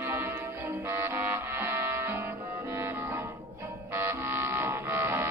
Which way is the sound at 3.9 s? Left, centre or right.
Right.